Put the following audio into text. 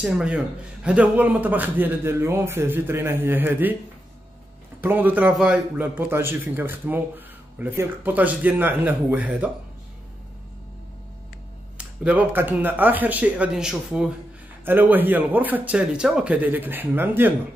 مليون. هذا هو المطبخ ديالنا ديال اليوم، فيه فيترينا هي هذه، plan de travail ولا ال potager فين كنخدموا ولا فين ال potager ديالنا عندنا هو هذا. ودابا بقات لنا آخر شيء غادي نشوفوه، الا وهي الغرفة الثالثة وكذلك الحمام ديالنا.